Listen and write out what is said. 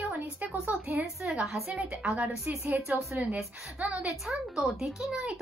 ようにしてこそ点数が初めて上がるし成長するんです。なので、ちゃんとできない。